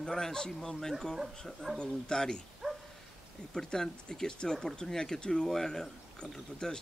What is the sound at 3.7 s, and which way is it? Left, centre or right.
Speech, centre.